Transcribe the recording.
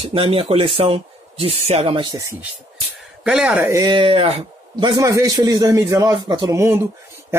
Na minha coleção de Sega Master System. Galera, mais uma vez, feliz 2019 para todo mundo.